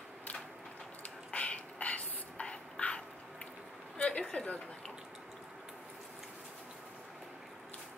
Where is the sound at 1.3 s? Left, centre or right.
Left.